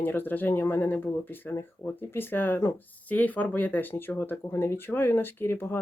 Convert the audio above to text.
Роздраження в мене не було після них. От. І після, ну, з цією фарбою я теж нічого такого не відчуваю на шкірі поганого.